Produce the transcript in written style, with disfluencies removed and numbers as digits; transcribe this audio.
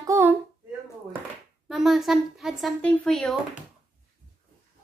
Kom. Heel mooi. Mama had something for you.